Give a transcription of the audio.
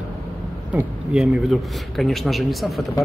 Ну, я имею в виду, конечно же, не сам фотоаппарат.